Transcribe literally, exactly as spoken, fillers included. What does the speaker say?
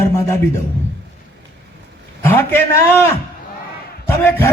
માં દાબી દઉં. હા કે ના? તમે ઘરે.